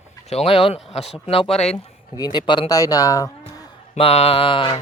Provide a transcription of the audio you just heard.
So ngayon, as of now pa rin, naghihintay pa rin tayo na.